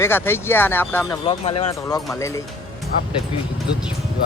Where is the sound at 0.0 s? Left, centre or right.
Centre.